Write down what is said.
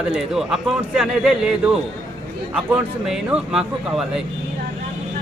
లేదు, అకౌంట్స్ అనేదే లేదు. అకౌంట్స్ మెయిన్ మాకు కావాలి.